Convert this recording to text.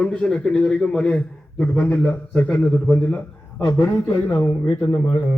Foundation ಹಾಕೊಂಡಿದ್ದಾರೆ. ಈಗ ಮನೆ ದುಡ್ಡು ಬಂದಿಲ್ಲ, ಸರ್ಕಾರದಿಂದ ದುಡ್ಡು ಬಂದಿಲ್ಲ. ಆ ಬರುವಿಕೆಯಾಗಿ ನಾವು ವೇಟನ್ನು.